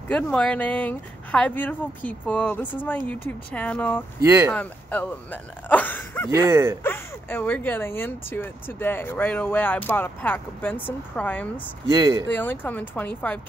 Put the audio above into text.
Good morning. Hi, beautiful people. This is my YouTube channel. Yeah. I'm Elemeno. Yeah. And we're getting into it today. Right away, I bought a pack of Benson Primes. Yeah. They only come in 25